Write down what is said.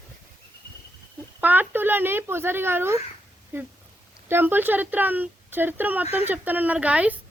Part 2లోని పూజారి గారు temple చరిత్ర మొత్తం చెప్తానన్నారు గాయస్.